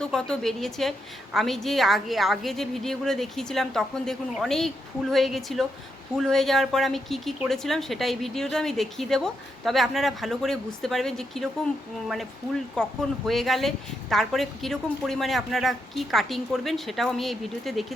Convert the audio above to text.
কত বেরিয়েছে। আমি যে আগে আগে যে ভিডিওগুলো দেখিয়েছিলাম তখন দেখুন অনেক ফুল হয়ে গেছিলো। ফুল হয়ে যাওয়ার পর আমি কি কি করেছিলাম সেটা এই ভিডিওটা আমি দেখিয়ে দেবো। তবে আপনারা ভালো করে বুঝতে পারবেন যে কীরকম মানে ফুল কখন হয়ে গেলে তারপরে কীরকম পরিমাণে আপনারা কি কাটিং করবেন সেটাও আমি এই ভিডিওতে দেখিয়ে।